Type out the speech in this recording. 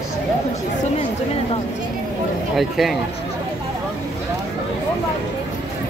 Zoom in, zoom in down. I can.